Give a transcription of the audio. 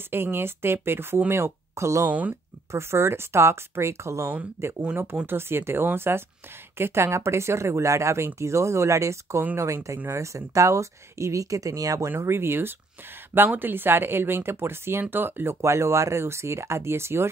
En este perfume o cologne, Preferred Stock Spray Cologne de 1.7 onzas, que están a precio regular a $22.99 y vi que tenía buenos reviews. Van a utilizar el 20%, lo cual lo va a reducir a 18.